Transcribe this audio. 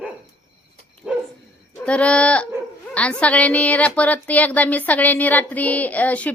तर आणि सगळ्यांनी परत एकदा मी सगळ्यांनी रात्री.